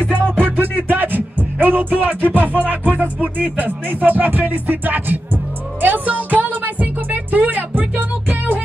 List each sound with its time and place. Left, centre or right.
0.4 s music: right